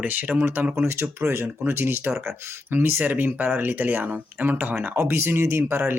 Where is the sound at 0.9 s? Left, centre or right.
Right.